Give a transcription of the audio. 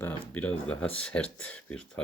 Biraz daha sert bir taş.